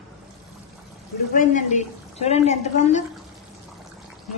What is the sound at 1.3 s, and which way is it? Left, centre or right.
A man's voice, left.